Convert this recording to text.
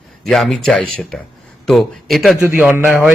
যে আমি চাই সেটা। তো এটা যদি অন্যায় হয়।